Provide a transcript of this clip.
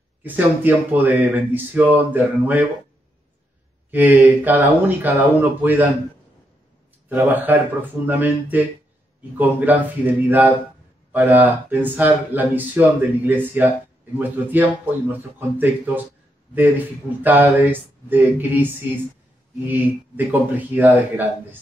Que sea un tiempo de bendición, de renuevo, que cada uno y cada uno puedan trabajar profundamente y con gran fidelidad para pensar la misión de la Iglesia en nuestro tiempo y en nuestros contextos de dificultades, de crisis y de complejidades grandes.